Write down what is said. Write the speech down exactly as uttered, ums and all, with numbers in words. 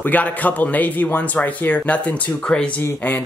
We got a couple navy ones right here, nothing too crazy, and